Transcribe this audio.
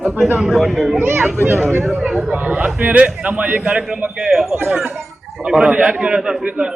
ಆತ್ಮೀಯರೇ, ನಮ್ಮ ಈ ಕಾರ್ಯಕ್ರಮಕ್ಕೆ ಯಾಕೆ ಶ್ರೀಯುತ.